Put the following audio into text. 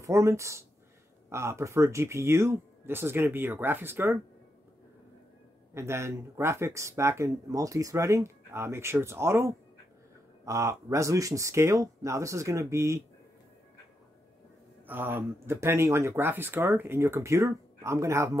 Performance, preferred GPU. This is going to be your graphics card. And then graphics back in multithreading. Make sure it's auto. Resolution scale. Now this is going to be depending on your graphics card and your computer. I'm going to have